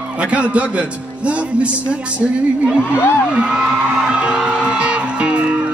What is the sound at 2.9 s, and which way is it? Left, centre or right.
Music, left.